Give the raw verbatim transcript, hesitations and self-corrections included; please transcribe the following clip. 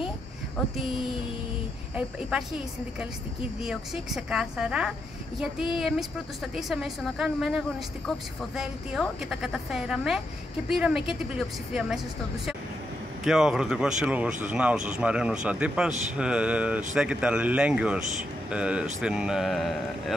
Ότι υπάρχει συνδικαλιστική δίωξη ξεκάθαρα, γιατί εμείς πρωτοστατήσαμε στο να κάνουμε ένα αγωνιστικό ψηφοδέλτιο και τα καταφέραμε και πήραμε και την πλειοψηφία μέσα στο ΔΣΕ. Και ο Αγροτικός Σύλλογος της Νάουσας Μαρίνος Αντίπας ε, στέκεται αλληλέγγυος ε, στην ε,